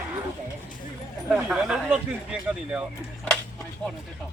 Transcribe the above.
นี่แล้วรถขึ้นเพียงก็ดีแล้ว